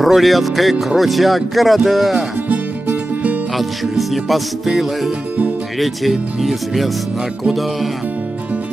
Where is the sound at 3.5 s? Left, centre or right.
Centre.